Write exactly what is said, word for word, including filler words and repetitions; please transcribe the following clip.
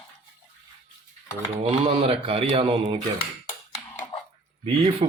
ഒരു ഒന്നൊന്നര കറിയാണോ നോക്കിയാൽ മതി. ബീഫ്.